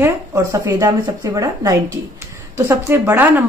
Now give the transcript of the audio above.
है और सफेदा में सबसे बड़ा 90। तो सबसे बड़ा नंबर।